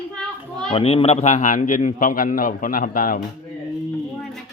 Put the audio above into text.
วันนี้มารับประทานอาหารเย็นพร้อมกันนะครับผมพร้อมหน้าพร้อมตาครับผม